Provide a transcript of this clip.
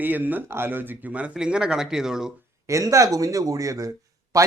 എന്ന് ആലോചിക്കും. മനസ്സിൽ ഇങ്ങനെ കണക്ട് ചെയ്തോളൂ. എന്താ കുമിഞ്ഞു കൂടിയത്?